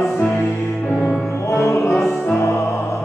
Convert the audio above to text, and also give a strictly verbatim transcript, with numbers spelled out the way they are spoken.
Kun olla saa.